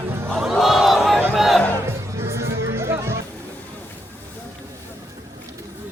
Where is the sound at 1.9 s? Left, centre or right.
Right.